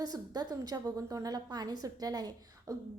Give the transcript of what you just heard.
सुद्धा तुमच्या बघून तोंडाला पाणी सुटलेलं आहे.